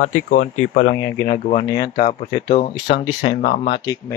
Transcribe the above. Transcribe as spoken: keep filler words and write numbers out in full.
Matik, konti pa lang yan ginagawa na yan. Tapos itong isang design mga kamatik, may